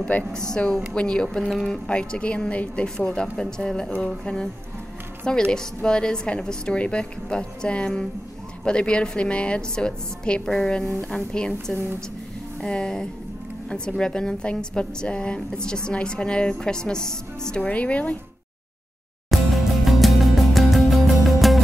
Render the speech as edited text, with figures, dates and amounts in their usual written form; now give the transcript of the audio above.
Books, so when you open them out again, they fold up into a little kind of, it's not really a, well, it is kind of a storybook, but they're beautifully made. So it's paper and paint and some ribbon and things, but it's just a nice kind of Christmas story, really.